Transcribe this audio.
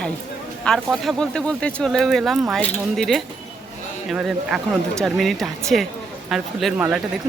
আর কথা বলতে বলতে চলেও এলাম মায়ের মন্দিরে। এবারে এখনও 2-4 মিনিট আছে। আর ফুলের মালাটা দেখুন।